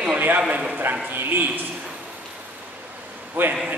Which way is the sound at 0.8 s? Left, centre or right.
Right.